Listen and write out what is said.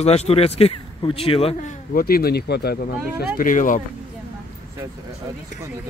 Знаешь, турецкий учила. Вот Инны не хватает, она бы сейчас перевела. Сейчас, одну секунду.